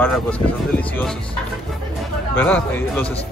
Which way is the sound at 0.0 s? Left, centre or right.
Centre.